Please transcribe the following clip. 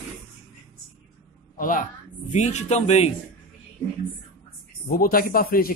Olha lá, 20 também. Vou botar aqui pra frente.